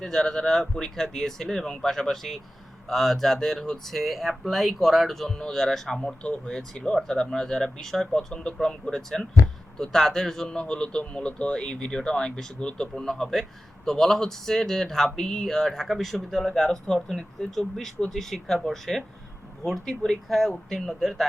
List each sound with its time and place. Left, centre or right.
0.0 s speech: centre
6.2 s speech: centre